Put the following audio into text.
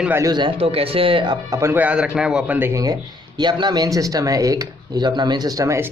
Values हैं, तो कैसे अपन को याद रखना है वो अपन देखेंगे। ये अपना मेन सिस्टम है एक, ये जो अपना मेन सिस्टम है।